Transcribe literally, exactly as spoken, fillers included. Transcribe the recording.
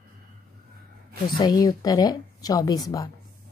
तो सही उत्तर है चौबीस बार।